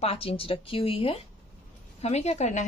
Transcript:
5 inch रखी हुई है। हमें क्या करना है,